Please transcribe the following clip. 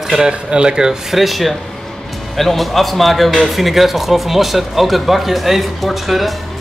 Gerecht een lekker frisje. En om het af te maken hebben we vinaigrette van grove mosterd. Ook het bakje even kort schudden.